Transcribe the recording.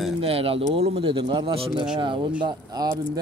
De herhalde oğlu mu dedin kardeşim? Onda abim de.